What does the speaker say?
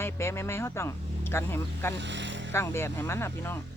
แปะใหม่ๆ เฮาต้องกันให้กันตั้งแดดให้มันน่ะพี่น้อง